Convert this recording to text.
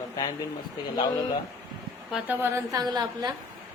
Fan बिन मस्त लावलेला. वातावरण चांगलं आपला.